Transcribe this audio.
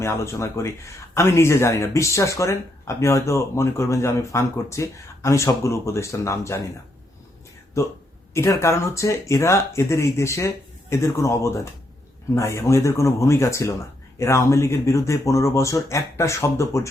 আলোচনা করি, আমি নিজে জানি না। বিশ্বাস করেন, আপনি হয়তো মনে করবেন যে আমি ফান করছি, আমি সবগুলো উপদেষ্টার নাম জানি না। তো এটার কারণ হচ্ছে এদের এই দেশে এদের কোনো অবদান নাই এবং এদের কোনো ভূমিকা ছিল না। এরা আওয়ামী লীগের বিরুদ্ধে 15 বছর একটা শব্দ পর্যন্ত।